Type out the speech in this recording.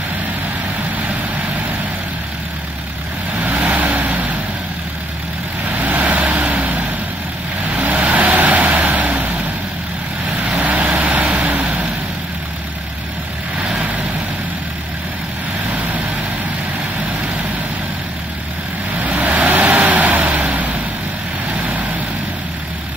(no speech)